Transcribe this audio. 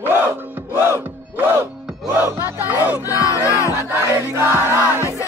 Mata ele, caralho! Mata ele, caralho!